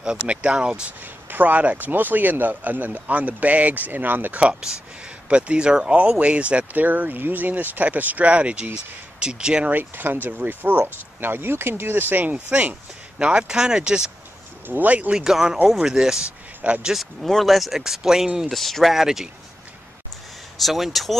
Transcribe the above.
Of McDonald's products, mostly on the bags and on the cups. But these are all ways that they're using this type of strategies to generate tons of referrals. Now you can do the same thing. Now I've kind of just lightly gone over this, just more or less explaining the strategy. So in total,